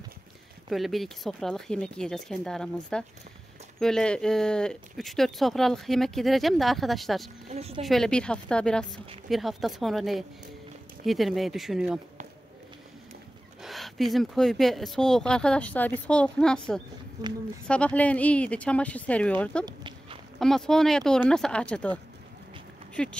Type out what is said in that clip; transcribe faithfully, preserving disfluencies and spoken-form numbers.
Böyle bir iki sofralık yemek yiyeceğiz kendi aramızda. Böyle e, üç dört sofralık yemek yedireceğim de arkadaşlar. Şöyle bir hafta biraz bir hafta sonra ne yedirmeyi düşünüyorum. Bizim köy bir soğuk arkadaşlar, bir soğuk nasıl? Sabahleyin iyiydi, çamaşır seriyordum. Ama sonraya doğru nasıl acıdı. Şu